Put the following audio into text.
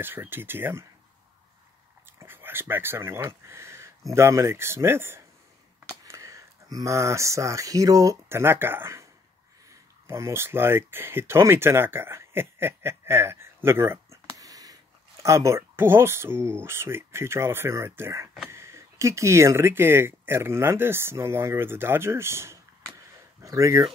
For TTM. Flashback 71. Dominic Smith. Masahiro Tanaka. Almost like Hitomi Tanaka. Look her up. Albert Pujols. Ooh, sweet. Future Hall of Famer right there. Kiki Enrique Hernandez, no longer with the Dodgers. Rigger.